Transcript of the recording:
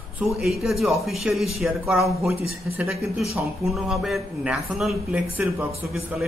So এইটা যে officially share করা হয়েছে সেটা কিন্তু সম্পূর্ণভাবে ন্যাশনাল প্লেক্সের বক্স অফিস।